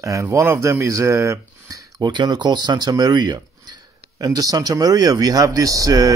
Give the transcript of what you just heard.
And one of them is a volcano called Santa Maria. And the Santa Maria, we have this